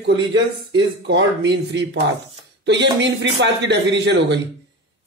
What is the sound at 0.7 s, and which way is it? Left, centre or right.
A man's voice, right.